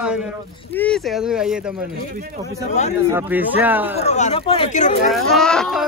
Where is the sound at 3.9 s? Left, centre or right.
Left.